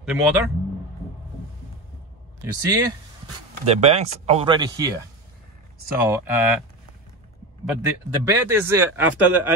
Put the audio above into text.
The motor, you see, the banks already here. So, but the bed is after